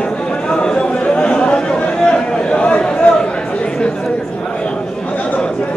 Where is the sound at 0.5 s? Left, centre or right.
Centre.